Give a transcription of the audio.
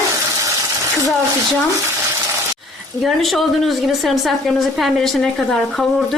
Kızartacağım. Görmüş olduğunuz gibi sarımsaklarımızı pembeleşene kadar kavurduk.